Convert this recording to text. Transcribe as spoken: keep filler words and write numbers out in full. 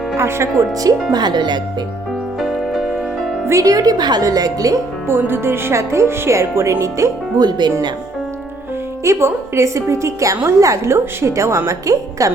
আশা করছি ভালো লাগবে। ভিডিওটি ভালো লাগলে বন্ধুদের সাথে শেয়ার করে নিতে ভুলবেন না এবং রেসিপিটি কেমন লাগলো সেটাও আমাকে।